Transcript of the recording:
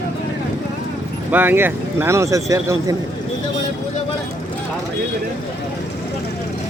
ಬಾ ಹಂಗೆ, ನಾನು ಒಂದ್ಸತಿ ಸೇರ್ಕೊಂತೀನಿ.